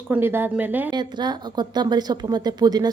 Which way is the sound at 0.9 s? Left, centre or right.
Right.